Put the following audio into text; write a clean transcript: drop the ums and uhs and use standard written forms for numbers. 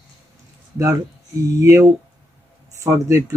Dar eu fac de